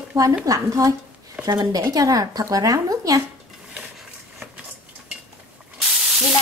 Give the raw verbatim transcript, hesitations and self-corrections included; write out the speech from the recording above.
Qua nước lạnh thôi. Rồi mình để cho ra thật là ráo nước nha.